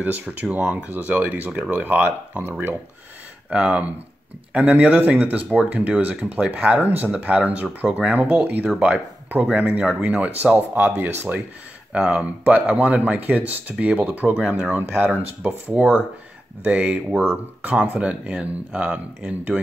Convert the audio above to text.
This for too long because those LEDs will get really hot on the reel. And then the other thing that this board can do is it can play patterns, and the patterns are programmable either by programming the Arduino itself, obviously, but I wanted my kids to be able to program their own patterns before they were confident in doing.